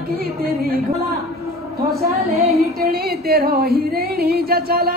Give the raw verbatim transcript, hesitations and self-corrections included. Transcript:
की तेरी गोला ठोसाले हिटणी तेरो हिरणी जचला।